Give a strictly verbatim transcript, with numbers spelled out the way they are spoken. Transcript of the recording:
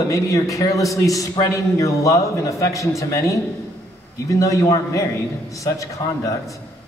But maybe you're carelessly spreading your love and affection to many. Even though you aren't married, such conduct